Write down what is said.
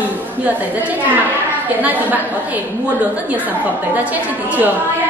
Như là tẩy da chết trên mặt. Hiện nay thì bạn có thể mua được rất nhiều sản phẩm tẩy da chết trên thị trường.